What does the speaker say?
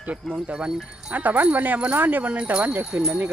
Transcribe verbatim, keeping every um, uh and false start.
เจ็ดโมงตะวันอ่ะตะวันวันแน่วันนอนเดี๋ยววันนึงตะวันจะขึ้นอันนี้